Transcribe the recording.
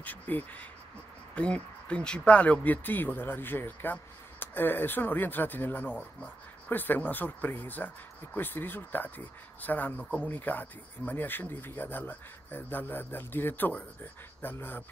Principale obiettivo della ricerca, sono rientrati nella norma. Questa è una sorpresa e questi risultati saranno comunicati in maniera scientifica dal direttore, dal